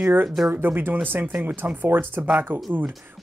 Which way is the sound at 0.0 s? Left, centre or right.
Right.